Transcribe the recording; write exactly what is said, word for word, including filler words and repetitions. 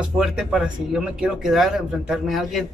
Fuerte para si yo me quiero quedar, enfrentarme a alguien.